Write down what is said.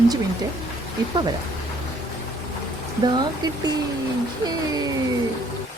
5 minute, ഇപ്പം വരാം. ദാ കിട്ടി.